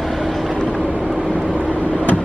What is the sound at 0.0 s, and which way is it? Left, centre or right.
Vehicle, centre.